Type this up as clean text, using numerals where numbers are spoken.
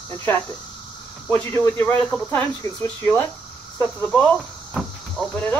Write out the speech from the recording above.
and trap it. Once you do it with your right a couple times, you can switch to your left, step to the ball, open it up.